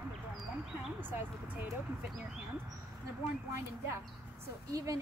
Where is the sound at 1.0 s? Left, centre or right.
Right.